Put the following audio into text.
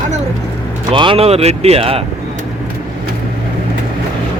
வானவர் ரெட்டியா?